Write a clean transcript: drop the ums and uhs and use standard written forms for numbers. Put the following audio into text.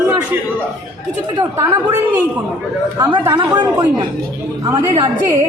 আসুক, কিছু তো টানাপোড়েন নেই কোনো, আমরা টানাপোড়েন করি না। আমাদের রাজ্যে।